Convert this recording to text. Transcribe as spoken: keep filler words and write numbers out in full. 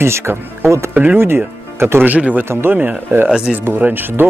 Печка. Вот люди, которые жили в этом доме, а здесь был раньше дом,